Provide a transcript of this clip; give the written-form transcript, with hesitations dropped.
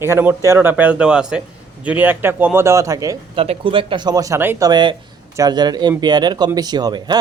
এখানে মোট 13টা প্যাচ দেওয়া আছে। যদি একটা কমও দেওয়া থাকে তাতে খুব একটা সমস্যা নাই, তবে চার্জারের এম্পিয়ারের কম বেশি হবে। হ্যাঁ।